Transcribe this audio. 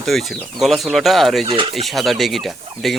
হয়েছিল গলা ছোলাটা আর এই যে এই সাদা ডেগিটা, ডেগি।